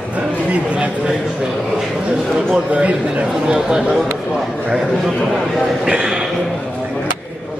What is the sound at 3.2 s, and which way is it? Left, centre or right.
A man's voice, centre.